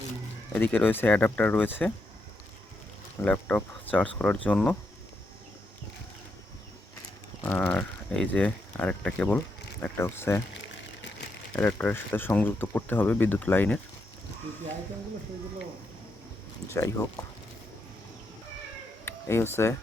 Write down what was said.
এদিকে রয়েছে অ্যাডাপ্টার রয়েছে ল্যাপটপ চার্জ করার জন্য। আর এই যে আরেকটা কেবল, একটা হচ্ছে অ্যাডাপ্টারের সাথে সংযুক্ত করতে হবে বিদ্যুৎ লাইনের। যাই হোক, এই হচ্ছে।